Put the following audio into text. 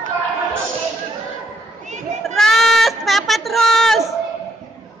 Terus, mepet terus.